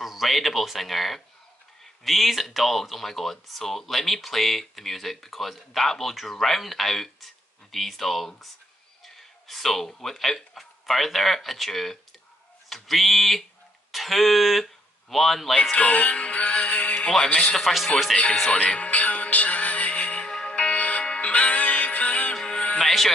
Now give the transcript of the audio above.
Incredible singer. These dogs, oh my god. So let me play the music because that will drown out these dogs. So without further ado, 3, 2, 1, let's go. Oh, I missed the first 4 seconds, sorry. My issue